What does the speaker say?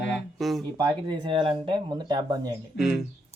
ఈ పాకెట్ తీసేయాలంటే ముందు ట్యాప్ బంద్ చేయండి.